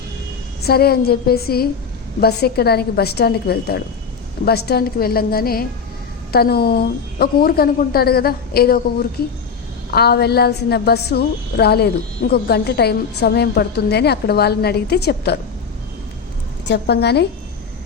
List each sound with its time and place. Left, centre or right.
0.6 s a woman's voice: left
16.6 s a woman's voice: left